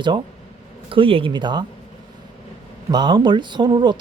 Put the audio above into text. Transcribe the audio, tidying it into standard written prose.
그죠? 그 얘기입니다. 마음을 손으로.